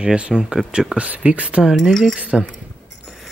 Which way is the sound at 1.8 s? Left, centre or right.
Centre.